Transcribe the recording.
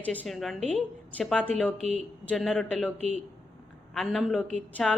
చేసి చూడండి. చపాతీలోకి, జొన్న రొట్టెలోకి, అన్నంలోకి చాలా.